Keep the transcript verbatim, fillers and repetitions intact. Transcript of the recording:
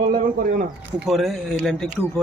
উপরে, এই লাইনটা একটু উপরে।